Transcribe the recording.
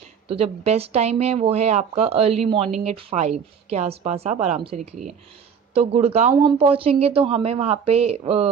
तो जब best time है वो है आपका early morning eight 5 के आसपास आप आराम से निकलिए। तो गुड़गांव हम पहुंचेंगे तो हमें वहाँ पे